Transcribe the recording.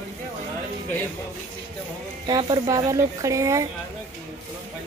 यहाँ पर बाबा लोग खड़े हैं।